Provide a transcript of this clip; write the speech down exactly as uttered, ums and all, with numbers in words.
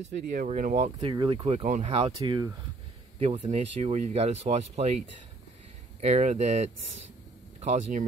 This video we're going to walk through really quick on how to deal with an issue where you've got a swashplate error that's causing your